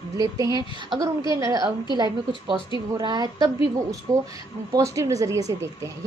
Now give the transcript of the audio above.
लेते हैं। अगर उनकी लाइफ में कुछ पॉजिटिव हो रहा है तब भी वो उसको पॉजिटिव नज़रिए से देखते हैं।